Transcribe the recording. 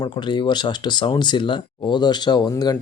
ಮಾಡ್ಕೊಂಡ್ರೆ ಈ ವರ್ಷ ಅಷ್ಟು ಸೌಂಡ್ಸ್ ಇಲ್ಲ. ಹೋದ ವರ್ಷ 1 ಗಂಟೆ.